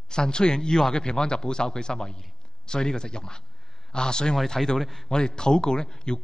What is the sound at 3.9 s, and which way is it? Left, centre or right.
Speech, left.